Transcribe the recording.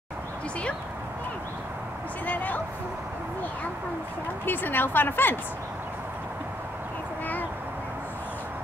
Do you see him? Yeah. You see that elf? Is he elf on the shelf? He's an elf on a fence. That's an elf.